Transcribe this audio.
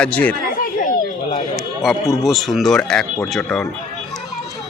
রাজ্যের অপূর্ব সুন্দর এক পর্যটন।